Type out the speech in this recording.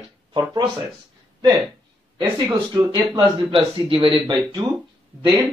for process. Then S equals to A plus B plus C divided by 2. Then